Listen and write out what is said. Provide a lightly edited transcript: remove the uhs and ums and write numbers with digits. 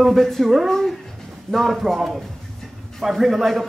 Little bit too early, not a problem. If I bring the leg up